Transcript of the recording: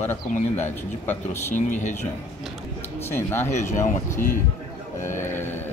Agora a comunidade de Patrocínio e região. Sim, na região aqui,